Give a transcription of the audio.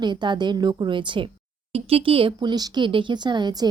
তাদের লোক রয়েছে। পিঙ্কি গিয়ে পুলিশকে ডেকে জানায় যে।